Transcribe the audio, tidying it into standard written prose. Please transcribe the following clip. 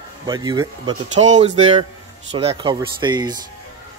But the toe is there, so that cover stays.